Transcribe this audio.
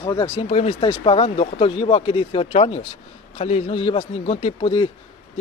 Joder, siempre me estáis pagando. قلت له llevo aquí 18 años. قال لي no llevas ningún tipo de.